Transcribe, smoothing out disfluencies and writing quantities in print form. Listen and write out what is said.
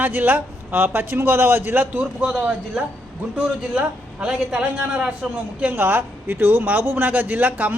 జిల్లా, పశ్చిమ గోదావరి జిల్లా, తూర్పు గోదావరి జిల్లా, గుంటూరు జిల్లా, అలాగే తెలంగాణ రాష్ట్రంలో ముఖ్యంగా ఇటు మహబూబ్ నగర్ జిల్లా,